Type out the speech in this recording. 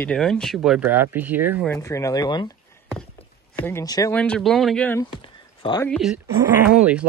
You doing? It's your boy Brappy here. We're in for another one. Freaking shit, winds are blowing again. Foggy. Holy.